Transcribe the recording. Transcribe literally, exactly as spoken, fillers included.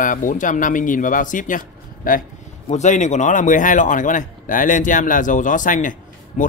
Là bốn trăm năm mươi nghìn và bao ship nhá. Đây, một dây này của nó là mười hai lọ này các bác này. Đấy, lên cho em là dầu gió xanh này. Một.